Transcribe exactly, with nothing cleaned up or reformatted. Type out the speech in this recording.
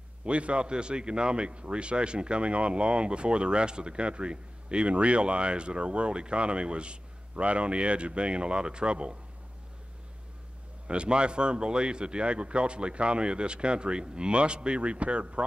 We felt this economic recession coming on long before the rest of the country even realized that our world economy was right on the edge of being in a lot of trouble. And it's my firm belief that the agricultural economy of this country must be repaired properly.